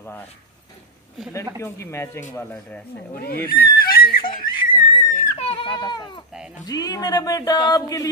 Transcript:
लड़कियों की मैचिंग वाला ड्रेस है। और ये भी ये तो एक सादा सा है ना। जी मेरा बेटा आपके लिए।